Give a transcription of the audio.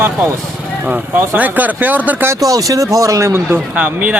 पाऊस. नाही, करप्यावर तर काय तो औषध फवारला नाही म्हणतो. हा, मी.